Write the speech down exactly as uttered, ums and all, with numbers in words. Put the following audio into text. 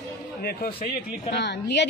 देखो सही है, क्लिक करा। हाँ लिया।